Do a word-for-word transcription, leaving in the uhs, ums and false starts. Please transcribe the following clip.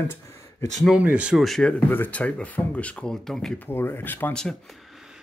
It's normally associated with a type of fungus called Donkeypora expansa.